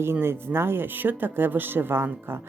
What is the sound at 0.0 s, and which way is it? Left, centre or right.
Speech, right.